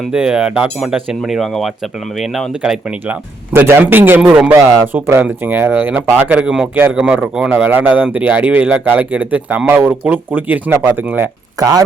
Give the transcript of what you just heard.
வந்து டாக்குமெண்ட்டாக சென்ட் பண்ணிடுவாங்க வாட்ஸ்அப்பில். நம்ம வேணால் வந்து கலெக்ட் பண்ணிக்கலாம். இந்த ஜம்பிங் கேமும் ரொம்ப சூப்பராக இருந்துச்சுங்க. ஏன்னா பார்க்கறதுக்கு மொக்கையாக இருக்க மாதிரி இருக்கும். நான் விளாண்டாதான் தெரியும். அடிவையெல்லாம் கலக்கி எடுத்து நம்மளை ஒரு குலுக்கிருச்சுன்னா பார்த்துக்குங்களேன். கார்.